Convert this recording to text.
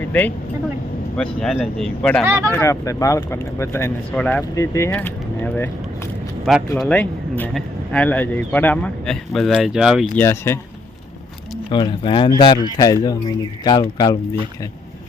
દઈ પછી હાલે જઈ પડામાં. આપણે બાળકોને બધાને સોડા આપી દીધી છે અને હવે બાટલો લઈ અને હાલે જઈ પડામાં. બધા જો આવી ગયા છે. થોડા અંધારું થાય જો, કાળું કાળું દેખાય.